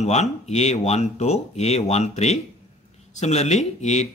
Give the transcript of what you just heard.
A12, A13. Similarly, A.